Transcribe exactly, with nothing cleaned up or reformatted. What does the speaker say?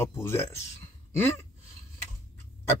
Possess. Hmm? I